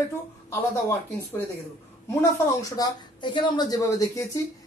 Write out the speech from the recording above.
একটু আলাদা ওয়ার্কিংস করে দেখে দেবো। মুনাফার অংশটা এখানে আমরা যেভাবে দেখিয়েছি।